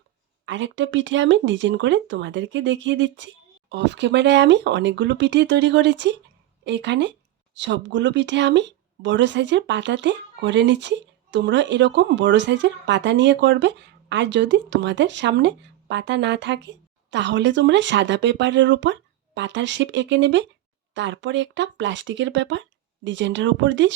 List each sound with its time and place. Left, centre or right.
0.4 s speech: right